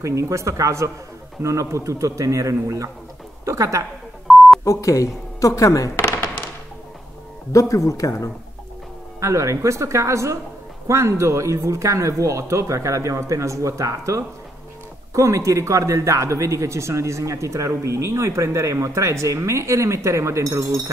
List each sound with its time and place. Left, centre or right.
0.0 s a man's voice: right
4.3 s beep: centre
4.6 s speech: left
7.5 s speech: left
9.2 s a man's voice: right